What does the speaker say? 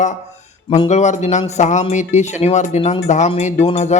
मंगळवार दिनांक 6 मे ते शनिवार दिनांक 10 मे 2000.